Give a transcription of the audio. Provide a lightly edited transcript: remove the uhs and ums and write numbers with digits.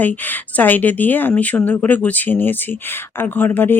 সাইডে দিয়ে আমি সুন্দর করে গুছিয়ে নিয়েছি। আর ঘর বাড়ি।